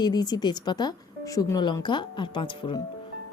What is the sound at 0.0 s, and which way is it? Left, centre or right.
Speech, centre.